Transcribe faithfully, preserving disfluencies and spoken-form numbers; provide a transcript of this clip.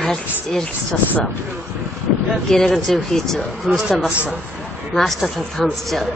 Харилцаж ярилцаж бас гэрээг нь зөв хийж хүмүүстэй бас нааштай талд хандж.